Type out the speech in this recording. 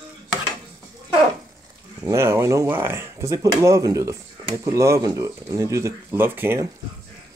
Now I know why. Because they put love into it. They put love into it. And they do the love can.